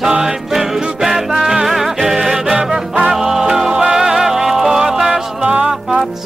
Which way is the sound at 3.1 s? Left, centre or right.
Centre.